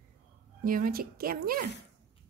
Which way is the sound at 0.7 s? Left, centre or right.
Right.